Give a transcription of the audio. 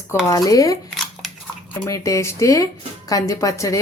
వేసుకోవాలి. మీ టేస్టీ కంది పచ్చడి.